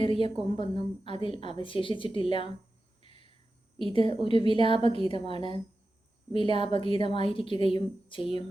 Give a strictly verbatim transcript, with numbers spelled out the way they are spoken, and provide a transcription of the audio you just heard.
കൊമ്പൊന്നും അതിൽ അവശേഷിച്ചിട്ടില്ല. ഇത് ഒരു വിലാപഗീതമാണ്, വിലാപഗീതമായിരിക്കുകയും ചെയ്യും.